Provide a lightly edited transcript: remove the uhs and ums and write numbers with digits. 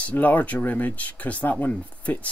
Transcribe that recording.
Larger image, because that one fits